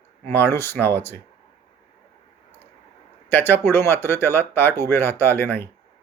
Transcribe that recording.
माणूस नावाचे. त्याच्या पुढं मात्र त्याला ताठ उभे राहता आले नाही.